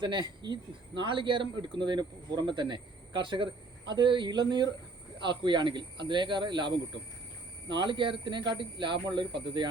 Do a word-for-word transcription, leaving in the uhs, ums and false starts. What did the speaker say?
തന്നെ ഈ നാളികേരം എടുക്കുന്നതിന് പുറമെ തന്നെ കർഷകർ അത് ഇളനീർ ആക്കുകയാണെങ്കിൽ അതിനേക്കാൾ ലാഭം കിട്ടും. നാളികേരത്തിനെക്കാട്ടി ലാഭമുള്ളൊരു പദ്ധതിയാണ്.